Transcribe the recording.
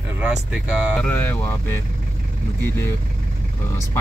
रास्ते का रहा है वहाँ पे नुकीले।